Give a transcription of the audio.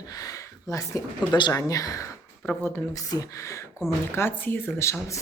Власні побажання. Проводено всі комунікації, залишалося.